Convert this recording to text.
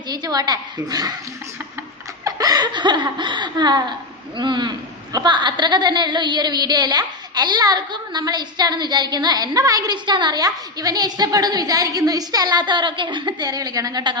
ജീവിച്ചു പോട്ടെ. അപ്പൊ അത്രയൊക്കെ തന്നെ ഉള്ളൂ ഈ ഒരു വീഡിയോയില്. എല്ലാവർക്കും നമ്മളെ ഇഷ്ടമാണെന്ന് വിചാരിക്കുന്നു. എന്നെ ഭയങ്കര ഇഷ്ടമാണെന്ന് അറിയാം, ഇവനെ ഇഷ്ടപ്പെടുമെന്ന് വിചാരിക്കുന്നു. ഇഷ്ടമല്ലാത്തവരൊക്കെ ഇവനെ തെറി വിളിക്കണം കേട്ടോ.